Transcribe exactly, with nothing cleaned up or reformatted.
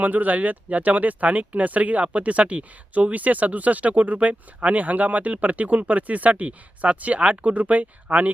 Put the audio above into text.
मंजूर झालेले आहेत. याच्यामध्ये स्थानिक नैसर्गिक आपत्तीसाठी चोवीसशे सदुसष्ट कोटी रुपये आणि हंगामातील प्रतिकूल परिस्थितीसाठी सातशे आठ कोटी रुपये आणि.